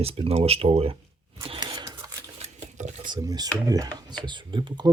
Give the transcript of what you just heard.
Підналаштовує. Так, це ми сюди, це сюди покладемо.